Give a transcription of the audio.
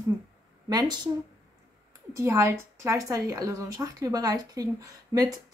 Menschen, die halt gleichzeitig alle so einen Schachtelbereich kriegen mit.